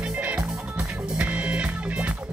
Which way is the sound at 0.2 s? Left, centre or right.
Right.